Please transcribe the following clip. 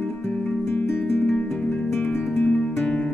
(no speech)